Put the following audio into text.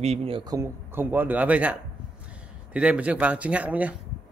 Không không có đường AV chẳng. Thì đây là một chiếc vang chính hãng nhé.